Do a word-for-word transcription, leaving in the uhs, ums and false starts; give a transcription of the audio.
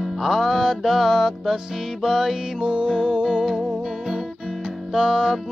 Adak ta sibay mo. Tap.